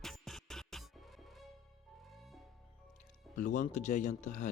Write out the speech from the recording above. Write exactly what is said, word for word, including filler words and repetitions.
Peluang kerja yang terhad.